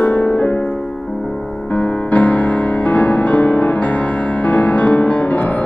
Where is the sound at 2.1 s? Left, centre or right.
Left.